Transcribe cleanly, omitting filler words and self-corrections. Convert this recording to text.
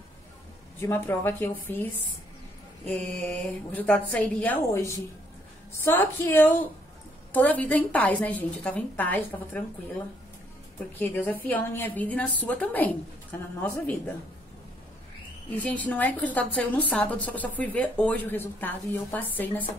De uma prova que eu fiz, o resultado sairia hoje. Só que eu, toda a vida em paz, né, gente? Eu tava em paz, eu tava tranquila. Porque Deus é fiel na minha vida e na sua também, tá na nossa vida. E, gente, não é que o resultado saiu no sábado, só que eu só fui ver hoje o resultado e eu passei nessa